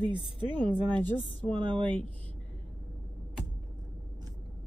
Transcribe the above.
These things, and I just want to like.